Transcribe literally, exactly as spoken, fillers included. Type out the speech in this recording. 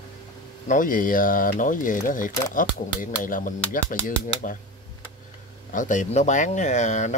Nói gì nói gì đó thì cái ốp cuộn điện này là mình rất là dư nha các bạn. Ở tiệm nó bán nó.